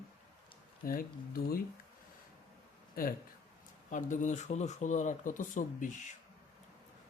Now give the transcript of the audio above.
1 2 1, 8 দুগুণে 16, 16 আর 8 কত? 24।